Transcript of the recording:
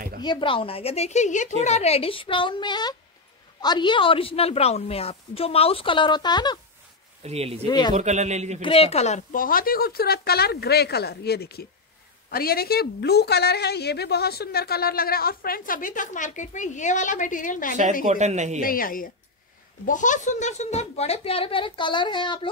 ये ब्राउन आएगा। देखिए ये थोड़ा रेडिश ब्राउन में है और ये ओरिजिनल ब्राउन में, आप जो माउस कलर होता है ना, ले लीजिए। एक और कलर ले लीजिए, ग्रे कलर, बहुत ही खूबसूरत colour grey colour, ये देखिए। और ये देखिए ब्लू कलर है, ये भी बहुत सुंदर कलर लग रहा है। और फ्रेंड्स अभी तक मार्केट में ये वाला मटेरियल मैंने शायद कॉटन नहीं आई है। बहुत सुंदर सुंदर बड़े प्यारे प्यारे कलर हैं आप लोग।